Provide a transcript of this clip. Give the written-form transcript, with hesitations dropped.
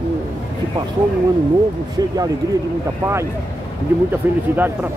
Se passou, um ano novo, cheio de alegria, de muita paz e de muita felicidade para